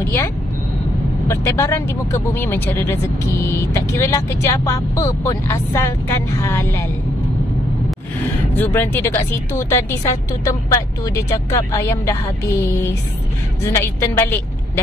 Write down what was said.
Kemudian bertebaran di muka bumi mencari rezeki. Tak kiralah kerja apa-apa pun, asalkan halal. Zu berhenti dekat situ tadi, satu tempat tu dia cakap ayam dah habis. Zu nak U-turn balik.